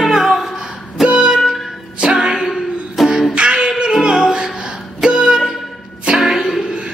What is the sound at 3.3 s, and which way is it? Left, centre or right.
Singing, right.